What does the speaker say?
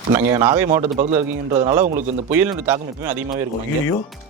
நீங்கள் நாகை மாவட்டத்து பக்கத்தில் இருக்கீங்கன்றதுனால உங்களுக்கு இந்த புயலினுடைய தாக்கம் எப்பவுமே அதிகமாகவே இருக்கும். ஐயோ.